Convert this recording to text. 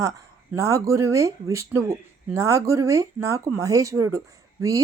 నా గురువే విష్ణువు, నా గురువే నాకు మహేశ్వరుడు.